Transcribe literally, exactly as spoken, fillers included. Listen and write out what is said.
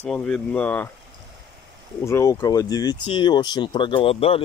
Вон видна. Уже около девяти. В общем, проголодали.